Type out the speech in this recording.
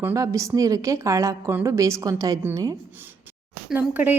ಆ ಬಿಸಿನೀರಕ್ಕೆ ಕಾಳು ಹಾಕ್ಕೊಂಡು ಬೇಯಿಸ್ಕೊತಾ ಇದ್ದೀನಿ. ನಮ್ಮ ಕಡೆ.